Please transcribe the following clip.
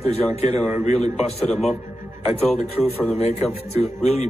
This young kid and I really busted him up. I told the crew from the makeup to really